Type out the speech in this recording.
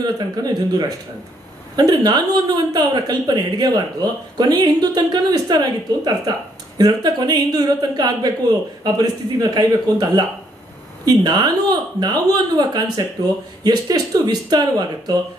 ಇರೋ ತನಕನೂ ಇದು ಹಿಂದೂ ರಾಷ್ಟ್ರ ಅಂತ. ಅಂದರೆ ನಾನು ಅನ್ನುವಂಥ ಅವರ ಕಲ್ಪನೆ ಹೆಡ್ಗೆವಾರ್ದು ಕೊನೆಯ ಹಿಂದೂ ತನಕನೂ ವಿಸ್ತಾರ ಆಗಿತ್ತು ಅಂತ ಅರ್ಥ. ಇದರರ್ಥ ಕೊನೆ ಹಿಂದೂ ಇರೋ ತನಕ ಆಗಬೇಕು, ಆ ಪರಿಸ್ಥಿತಿನ ಕಾಯಬೇಕು ಅಂತ ಅಲ್ಲ. ಈ ನಾವು ಅನ್ನುವ ಕಾನ್ಸೆಪ್ಟು ಎಷ್ಟೆಷ್ಟು ವಿಸ್ತಾರವಾಗುತ್ತೋ.